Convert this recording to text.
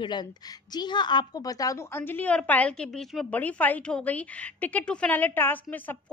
भिड़ंत। जी हां, आपको बता दूं, अंजलि और पायल के बीच में बड़ी फाइट हो गई। Ticket to finale task में सबको।